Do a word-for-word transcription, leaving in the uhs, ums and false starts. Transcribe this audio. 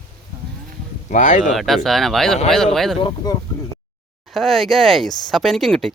വായ തുറക്ക്. സാധനം വായ തുറക്ക്, വായ തുറക്ക്, വായ തുറക്ക്. തുറക്ക്, തുറക്ക്. ഹായ് ഗൈസ്, അപ്പോൾ എനിക്കും കിട്ടി.